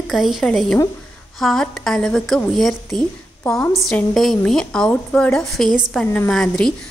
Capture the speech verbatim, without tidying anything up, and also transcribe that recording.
கைகளையும் ஹார்ட் அளவுக்கு உயர்த்தி பாம்ஸ் ரெண்டையுமே அவுட்வேர்டாக ஃபேஸ் பண்ண மாதிரி.